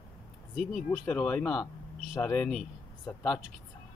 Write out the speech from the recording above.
Zidnih gušterova ima šarenih sa tačkicama.